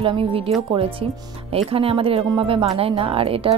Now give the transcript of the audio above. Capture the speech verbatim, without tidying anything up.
আমি ভিডিও করেছি। এখানে আমাদের এরকমভাবে বানায় না। আর এটা।